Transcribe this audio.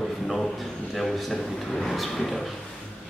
If not, they will send me to the hospital.